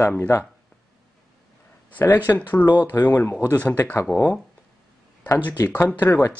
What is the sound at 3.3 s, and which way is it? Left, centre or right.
Speech, centre.